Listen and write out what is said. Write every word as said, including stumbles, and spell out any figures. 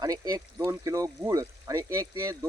आणि एक दोन किलो गूळ आणि एक ते दोन.